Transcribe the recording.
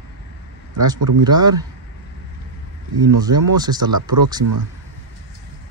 Gracias por mirar y nos vemos hasta la próxima.